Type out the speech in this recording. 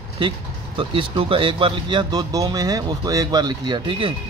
ठीक, तो इस 2 का एक बार लिख लिया, 2 2 में है उसको एक बार लिख लिया, ठीक है।